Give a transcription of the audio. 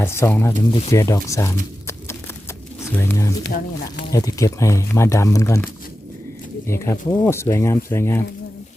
สองนะผมได้เจอดอกสาม สวยงาม แถวนี้แหละ เดี๋ยวจะเก็บให้มาดามมันก่อน นี่ครับ โอ้ สวยงาม สวยงาม